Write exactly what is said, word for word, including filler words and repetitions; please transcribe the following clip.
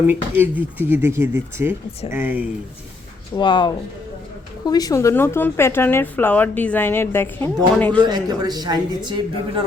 আমি এই দিক থেকে দেখিয়ে দিচ্ছি। আচ্ছা। এই যে। ওয়াও, খুবই সুন্দর নতুন প্যাটার্নের ফ্লাওয়ার ডিজাইনের দেখেন, অনেক সুন্দর। বলগুলো একেবারে শাইন দিচ্ছে বিভিন্ন।